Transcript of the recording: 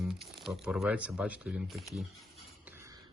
Порветься, бачите, він такий.